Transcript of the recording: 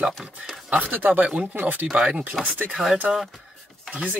Achtet dabei unten auf die beiden Plastikhalter. Diese